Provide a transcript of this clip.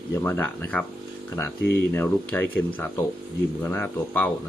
ยามาดะนะครับ ขณะที่แนวรุกใช้เคนซาโตะยืมกันหน้าตัวเป้านะ